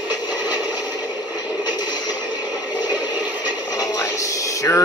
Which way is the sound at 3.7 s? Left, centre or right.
Left.